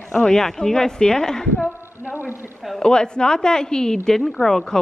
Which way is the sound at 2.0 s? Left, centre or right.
Centre.